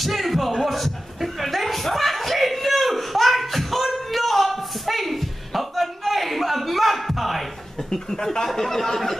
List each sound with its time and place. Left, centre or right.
0.0 s music: centre
0.5 s chuckle: centre
7.9 s speech: centre